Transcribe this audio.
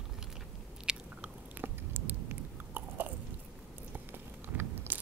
(no speech)